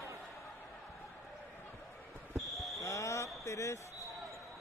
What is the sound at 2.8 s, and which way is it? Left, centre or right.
Speech, left.